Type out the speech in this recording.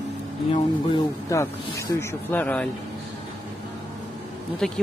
У меня он был. Так, что еще? Флораль. Ну, такие